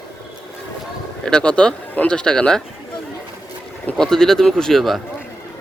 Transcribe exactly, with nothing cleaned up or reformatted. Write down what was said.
এটা কত? পঞ্চাশ টাকা না? কত দিলে তুমি খুশি হবা?